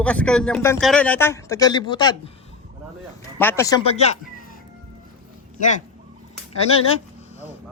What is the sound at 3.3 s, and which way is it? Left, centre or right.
Speech, centre.